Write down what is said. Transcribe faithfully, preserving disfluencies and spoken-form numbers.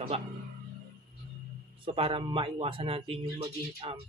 Taba. So para maiwasan natin yung maging um,